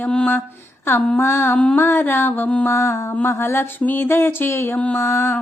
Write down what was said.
అమ్మ అమ్మ అమ్మ రావమ్మ మహాలక్ష్మి దయచేయమ్మ.